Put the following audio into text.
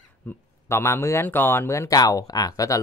ต่อมาเหมือนก่อนเหมือนเก่า อ่ะก็จะ